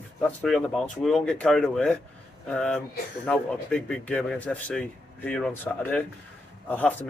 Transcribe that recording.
That's three on the bounce. We won't get carried away. We've now got a big, big game against FC here on Saturday. I'll have to.